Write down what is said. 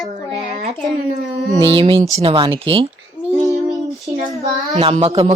కూడా అతను నియమించిన వానికి నియమించిన నమ్మకము.